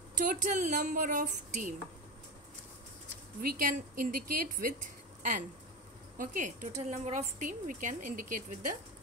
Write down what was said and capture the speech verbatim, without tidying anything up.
Total number of team we can indicate with N. Okay, total number of team we can indicate with the